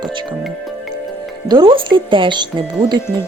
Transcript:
Дорослі теж не будуть.